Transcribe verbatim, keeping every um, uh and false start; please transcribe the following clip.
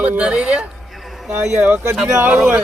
ધરી રહ્યા. ના યાર, હવે કદી ના આવું હોય.